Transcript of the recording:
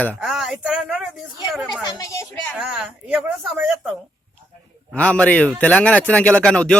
కదా. ఇస్తారన్నారు, తీసుకున్నారు. ఇక కూడా సమ్మె చేస్తాం. మరి తెలంగాణ వచ్చినాక ఎవరికైనా ఉద్యోగం.